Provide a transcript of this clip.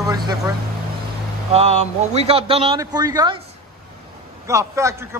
Everybody's different. What we got done on it for you guys, got factory.